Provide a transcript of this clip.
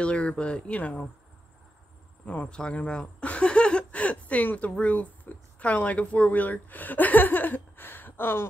But you know what I'm talking about. Thing with the roof, kind of like a four-wheeler.